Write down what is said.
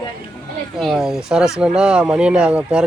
சரஸ்லன்னா மணியண்ணே அவங்க பேர.